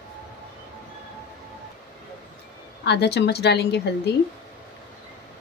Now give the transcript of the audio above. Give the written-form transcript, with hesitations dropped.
आधा चम्मच डालेंगे हल्दी।